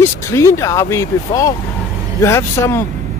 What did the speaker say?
Please clean the RV before you have some.